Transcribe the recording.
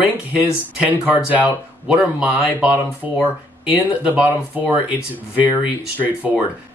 Rank his 10 cards out. What are my bottom 4? In the bottom 4, it's very straightforward.